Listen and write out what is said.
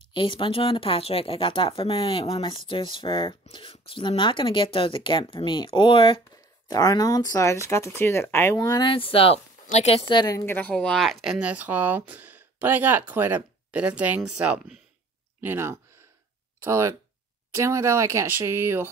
A SpongeBob and a Patrick. I got that for one of my sisters for Christmas. I'm not going to get those again for me or the Arnold. So I just got the two that I wanted. So, like I said, I didn't get a whole lot in this haul, but I got quite a bit of things. So, you know, Family Dollar, I can't show you a